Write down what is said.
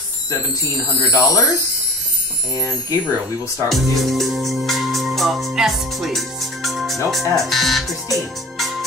$1,700. And Gabriel, we will start with you. S, please. No S. Christine.